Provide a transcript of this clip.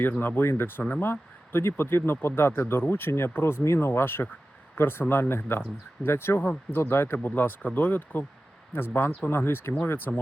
Вірно, або індексу нема, тоді потрібно подати доручення про зміну ваших персональних даних. Для цього додайте, будь ласка, довідку з банку на англійській мові. Це.